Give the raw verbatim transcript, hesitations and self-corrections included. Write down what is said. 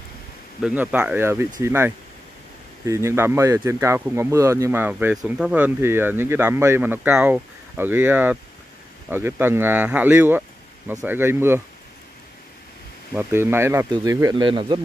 Đứng ở tại vị trí này thì những đám mây ở trên cao không có mưa, nhưng mà về xuống thấp hơn thì những cái đám mây mà nó cao ở cái ở cái tầng hạ lưu á, nó sẽ gây mưa. Và từ nãy là từ dưới huyện lên là rất.